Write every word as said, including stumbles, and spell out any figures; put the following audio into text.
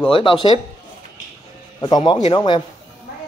Rưỡi bao ship. Rồi còn món gì nữa không em?